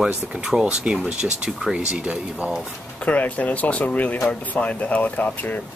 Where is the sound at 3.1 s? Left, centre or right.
Left.